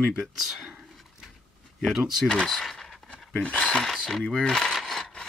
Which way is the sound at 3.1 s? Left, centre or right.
Left.